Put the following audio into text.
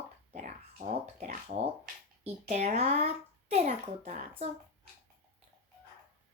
Teraz hop, teraz hop. I teraz terakota, co?